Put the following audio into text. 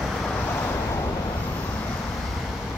(no speech)